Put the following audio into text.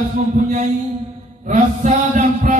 Mempunyai rasa dan